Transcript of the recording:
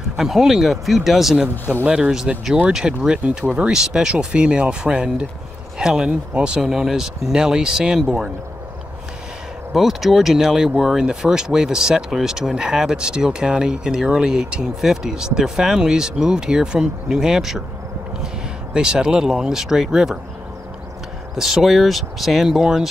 I'm holding a few dozen of the letters that George had written to a very special female friend, Helen, also known as Nellie Sanborn. Both George and Nellie were in the first wave of settlers to inhabit Steele County in the early 1850s. Their families moved here from New Hampshire. They settled along the Straight River. The Sawyers, Sanborns,